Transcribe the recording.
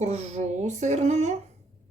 Коржу сирному.